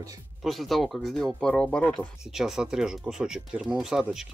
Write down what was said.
После того, как сделал пару оборотов, сейчас отрежу кусочек термоусадочки.